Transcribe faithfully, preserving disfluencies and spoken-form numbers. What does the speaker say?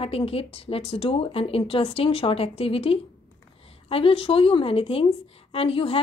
Starting it, let's do an interesting short activity. I will show you many things and you have.